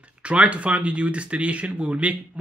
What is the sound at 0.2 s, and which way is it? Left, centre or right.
Speech, right.